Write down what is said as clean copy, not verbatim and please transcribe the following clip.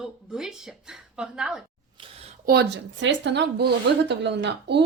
Ближче. Погнали! Отже, цей станок було виготовлено у